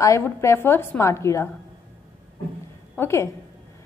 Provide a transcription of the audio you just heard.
I would prefer Smartkeeda. Okay.